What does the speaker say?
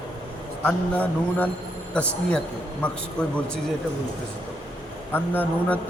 আন্না নুনান তাসনিয়াতি মাকস, ওই বলছি যে এটা বলতেছি তো, আন্না নুনা।